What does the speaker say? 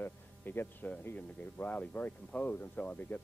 He and Riley very composed and so on. He gets.